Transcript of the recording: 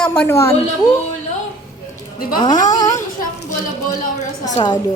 Manuan ku. Bola-bola. Di ba, pinapili ko siya kung bola-bola or asado. Asado.